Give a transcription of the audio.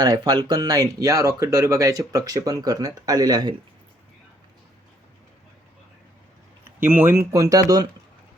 आहे. फाल्कन 9 या रॉकेटद्वारे बघा याचे प्रक्षेपण करण्यात आलेले आहे. ही मोहीम कोणत्या दोन